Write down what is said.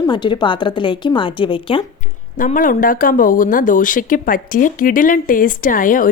മറ്റൊരു പാത്രത്തിലേക്ക് മാറ്റി വയ്ക്കാം. നമ്മൾ ഉണ്ടാക്കാൻ പോകുന്ന ദോശയ്ക്ക് പറ്റിയ കിടിലൻ ടേസ്റ്റായ.